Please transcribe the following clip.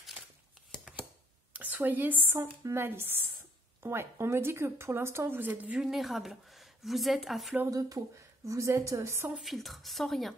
Soyez sans malice. Ouais, on me dit que pour l'instant, vous êtes vulnérable. Vous êtes à fleur de peau. Vous êtes sans filtre, sans rien.